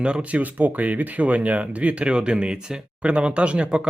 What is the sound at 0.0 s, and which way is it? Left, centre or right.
Speech, right.